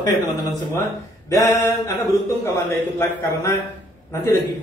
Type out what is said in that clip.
Ya teman-teman semua. Dan Anda beruntung kalau Anda ikut live karena nanti ada.